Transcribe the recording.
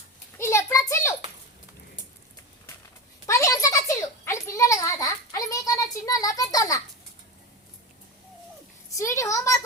వీళ్ళు ఎప్పుడు వచ్చిళ్ళు? 10 గంటలకు వచ్చిళ్ళు. వాళ్ళు పిల్లలు కాదా? వాళ్ళు మీకన్నా చిన్నోళ్ళ పెద్దోళ్ళ? Sweet homework.